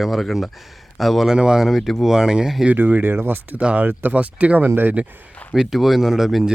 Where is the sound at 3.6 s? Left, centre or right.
Centre.